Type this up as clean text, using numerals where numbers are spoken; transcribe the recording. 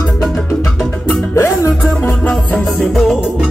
Elute m n'ọfịs m.